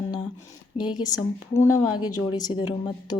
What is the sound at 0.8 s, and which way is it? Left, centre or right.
Speech, centre.